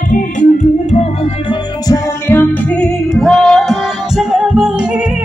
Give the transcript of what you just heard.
Jangan yang tinggal, jangan beli.